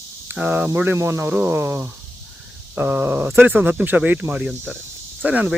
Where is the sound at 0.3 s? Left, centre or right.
Right.